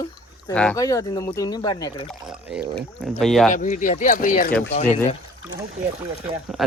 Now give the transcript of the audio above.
તો કઈ હતી તો હું તો એમની બહાર નીકળ્યો. એવું ભૈયા. કેપેસિટી હતી આપણી યાર. કેપેસિટી હતી. હું કે.